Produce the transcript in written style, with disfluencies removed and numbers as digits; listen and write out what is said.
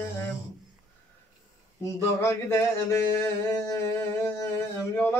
Dağa gidelim, yola.